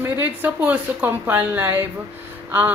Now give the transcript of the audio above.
Mi did supposed to come pon live.